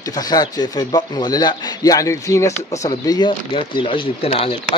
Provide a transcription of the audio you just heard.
انتفاخات في البطن ولا لا. يعني في ناس اتصلت بيا قالت لي العجل امتنع عن.